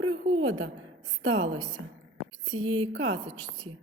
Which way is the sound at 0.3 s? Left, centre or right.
Right.